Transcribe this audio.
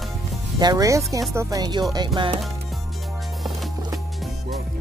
That Redskin stuff ain't mine.